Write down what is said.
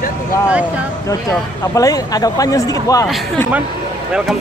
Wow, cocok. Apalagi agak panjang sedikit, wah. Teman, welcome.